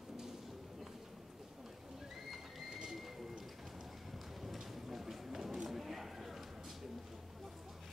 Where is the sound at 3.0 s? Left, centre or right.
Centre.